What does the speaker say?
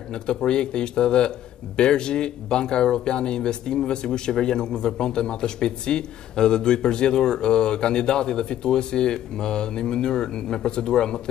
Në këtë projekt ishte edhe BERZH-i, Banka Europiane e Investimeve, sigurisht qeveria nuk mund vepronte me atë shpejtësi dhe duhej përzgjedhur kandidati dhe fituesi në një mënyrë me procedura më të.